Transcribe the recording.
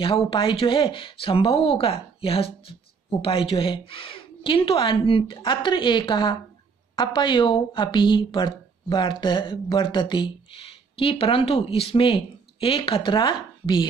यह उपाय जो है संभव होगा, यह उपाय जो है। किंतु अत्र एकः अपायो अपि वर्तते, कि परंतु इसमें एक खतरा भी।